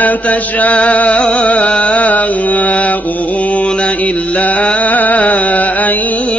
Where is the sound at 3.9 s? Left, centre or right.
Left.